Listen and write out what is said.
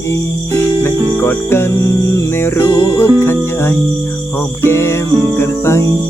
นั่งกอดกันในรถคันใหญ่ หอมแก้มกันไป